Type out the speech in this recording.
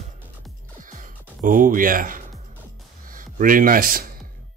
Oh yeah, really nice.